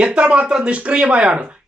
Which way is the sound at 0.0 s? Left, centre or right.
Right.